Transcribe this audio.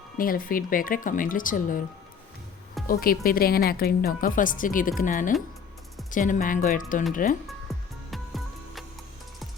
ನಿಂಗಳ ಫೀಡ್ಬ್ಯಾಕ್ರೆ ಕಮೆಂಟ್ಲಿ ಚೆಲ್ಲೋರು. Okay, ಇಪ್ಪ ಇದ್ರ ಹೆಂಗನೆ ಹಾಕ್ರಿ ನೋಕ. ಫಸ್ಟಿಗೆ ಇದಕ್ಕೆ ನಾನು ಚೆನ್ನ ಮ್ಯಾಂಗೋ ಎಡ್ತೊಂಡ್ರೆ.